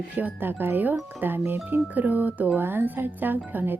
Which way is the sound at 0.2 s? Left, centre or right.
Right.